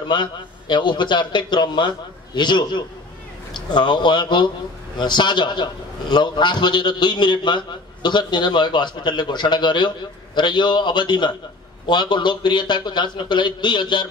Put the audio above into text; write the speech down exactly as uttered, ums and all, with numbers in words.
यहाँ उपचारकै क्रममा हिजो उहाँको साँझ नौ आठ बजेर दुई मिनटमा दुखद निधन भएको हस्पिटलले घोषणा गर्यो र यो अवधिमा उहाँको लोकप्रियताको जाँच्नको लागि दुई हजार।